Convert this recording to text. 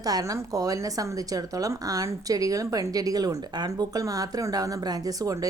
കാരണം കോവലിനെ സംബന്ധിച്ചിടത്തോളം ആൺചെടികളും പെൺചെടികളും ഉണ്ട്. ആൺപൂക്കൾ മാത്രമേ ഉണ്ടാകുന്ന ബ്രാഞ്ചസ് കൊണ്ടുപോയി.